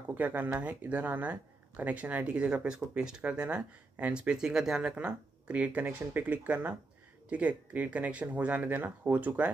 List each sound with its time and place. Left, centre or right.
0.1 s speech: right